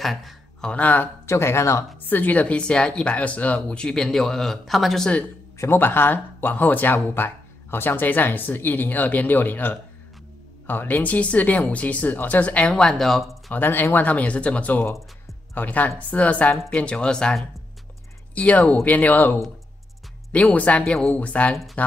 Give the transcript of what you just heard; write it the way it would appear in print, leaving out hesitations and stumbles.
看，好，那就可以看到4G 的 PCI 122，5G 变622，他们就是全部把它往后加500。好像这一站也是102变602，好，074变574，哦，这是 N1 的哦，好，但是 N1 他们也是这么做哦。好，你看423变923，125变625，053变553，然